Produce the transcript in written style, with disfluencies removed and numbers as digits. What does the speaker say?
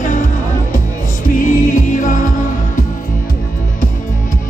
Zpívám.